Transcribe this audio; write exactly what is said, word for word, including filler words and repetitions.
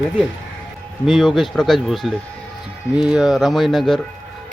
येईल. मी योगेश प्रकाश भोसले. मी अ, रमाईनगर.